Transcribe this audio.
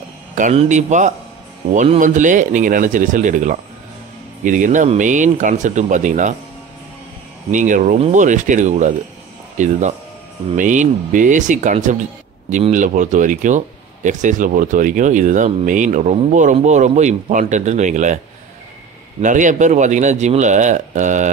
கண்டிப்பாக 1 மந்த்லேயே நீங்கள் நினச்ச ரிசல்ட் எடுக்கலாம். இதுக்கு என்ன மெயின் கான்செப்ட்னு பார்த்தீங்கன்னா, நீங்கள் ரொம்ப ரெஸ்ட் எடுக்கக்கூடாது. இதுதான் main basic concept ஜிம்மில் பொறுத்த வரைக்கும், எக்ஸசைஸில் பொறுத்த வரைக்கும் இதுதான் மெயின், ரொம்ப ரொம்ப ரொம்ப இம்பார்ட்டண்ட்டுன்னு வைங்களேன். நிறைய பேர் பார்த்தீங்கன்னா ஜிம்மில்.